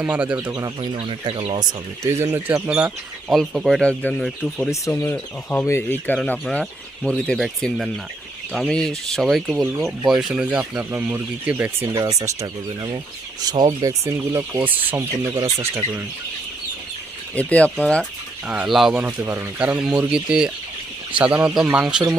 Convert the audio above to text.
মারা যাবে, তখন আপনার কিন্তু অনেক টাকা লস হবে। তো এই জন্য হচ্ছে আপনারা অল্প কয়টার জন্য একটু পরিশ্রম হবে, এই কারণে আপনারা মুরগিতে ভ্যাকসিন দেন না। তো আমি সবাইকে বলবো, বয়স অনুযায়ী আপনি আপনার মুরগিকে ভ্যাকসিন দেওয়ার চেষ্টা করবেন এবং সব ভ্যাকসিনগুলো কোর্স সম্পূর্ণ করার চেষ্টা করবেন। এতে আপনারা লাভবান হতে পারবেন। কারণ মুরগিতে সাধারণত মাংসের